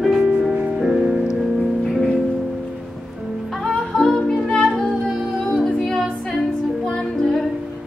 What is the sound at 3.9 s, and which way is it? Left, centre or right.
Music, centre.